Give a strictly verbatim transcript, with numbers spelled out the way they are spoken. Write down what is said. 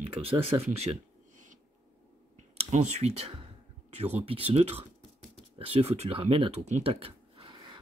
Comme ça, ça fonctionne. Ensuite, tu repiques ce neutre. Parce qu'il faut que tu le ramènes à ton contact.